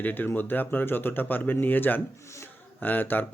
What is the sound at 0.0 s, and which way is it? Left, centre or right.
Speech, left.